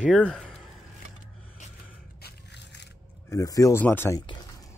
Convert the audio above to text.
Here, and it fills my tank.